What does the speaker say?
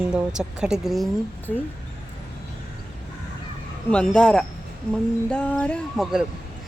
చక్కటి green tree, మందార మొగ్గలు.